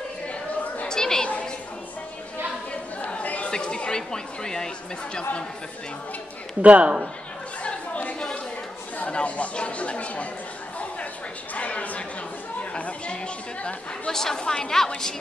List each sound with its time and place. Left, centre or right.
0.8 s chatter: centre
2.7 s chatter: left
3.5 s speech: centre
6.6 s a man's voice: right
7.6 s chatter: left
8.9 s speech: left
11.5 s speech: left
14.1 s speech: centre